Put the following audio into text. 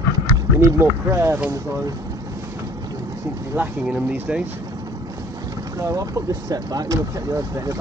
We need more crab on this island. We seem to be lacking in them these days. So I'll put this set back and we'll check the other set.